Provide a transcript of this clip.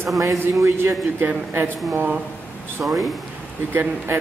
Amazing widget, you can add more, sorry, you can add.